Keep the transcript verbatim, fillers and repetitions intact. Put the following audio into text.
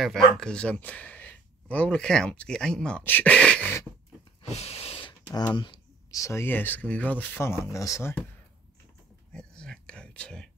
Caravan, because um, by all accounts, it ain't much. um, so yeah, it's gonna be rather fun, I'm gonna say. Where does that go to?